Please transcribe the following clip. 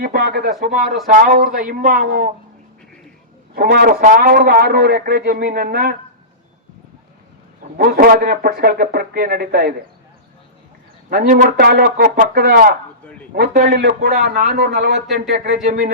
ಈ ಭಾಗದ ಸುಮಾರು 1000 ಇಮ್ಮಾವು ಸುಮಾರು 1600 ಎಕರೆ ಜಮೀನನ್ನ ಭೂ ಸ್ವಾಧೀನ ಪಡಿಸ್ಕೊಳ್ಳೋಕೆ ಪ್ರಕ್ರಿಯೆ ನಡೀತಾ ಇದೆ. ನಂಜನಗೂಡು ತಾಲೂಕು ಪಕ್ಕದ ಮುದ್ದಳ್ಳಿಲೂ ಕೂಡ 448 ಎಕರೆ ಜಮೀನು.